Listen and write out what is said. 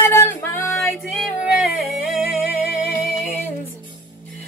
Almighty reigns.